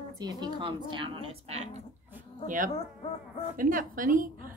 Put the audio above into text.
See if he calms down on his back. Yep. Isn't that funny?